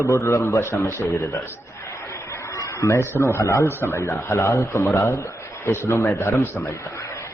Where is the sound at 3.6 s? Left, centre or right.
Left.